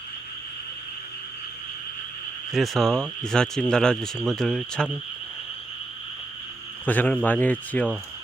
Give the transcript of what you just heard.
그래서 이삿짐 날라주신 분들 참 고생을 많이 했지요.